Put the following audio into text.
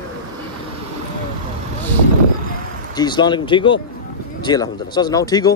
جی، السلام علیکم، ٹھیک ہو؟ جی الحمدللہ۔ تساں سناؤ، ٹھیک ہو؟